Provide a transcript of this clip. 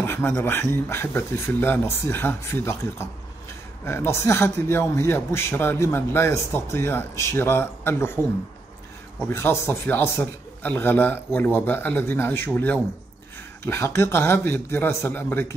الرحمن الرحيم. أحبتي في الله، نصيحة في دقيقة. نصيحتي اليوم هي بشرى لمن لا يستطيع شراء اللحوم، وبخاصة في عصر الغلاء والوباء الذي نعيشه اليوم. الحقيقة هذه الدراسة الأمريكية.